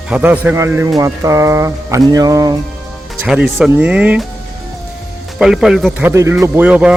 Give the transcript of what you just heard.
바다생활님 왔다. 안녕. 잘 있었니? 빨리빨리 더 다들 일로 모여봐.